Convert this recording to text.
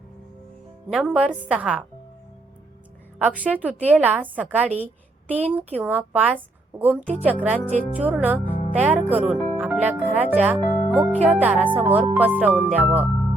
Number 6, अक्षय तृतीयेला सकाळी 3 किंवा 5 गोमती चक्रांचे चूर्ण तयार करून आपल्या घराच्या मुख्य दारासमोर पसरवून द्यावं.